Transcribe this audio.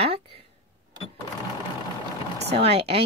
So I